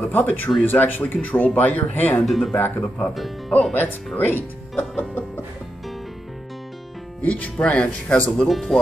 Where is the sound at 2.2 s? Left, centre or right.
Centre.